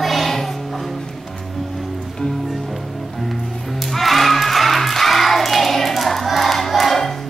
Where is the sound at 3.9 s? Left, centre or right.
Centre.